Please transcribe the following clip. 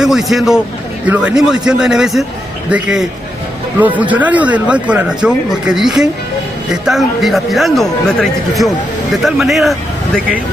Vengo diciendo, y lo venimos diciendo N veces, de que los funcionarios del Banco de la Nación, los que dirigen, están dilapidando nuestra institución, de tal manera de que